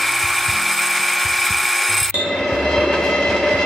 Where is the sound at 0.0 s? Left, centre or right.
Centre.